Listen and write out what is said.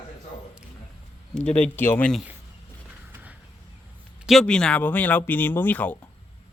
มันจะได้เกี่ยวไหมนี่ เกี่ยวปีหน้าบ่ ไม่เราปีนี้บ่มีข้าว